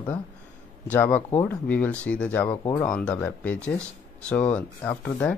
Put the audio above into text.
The Java code, we will see the Java code on the web pages. So after that,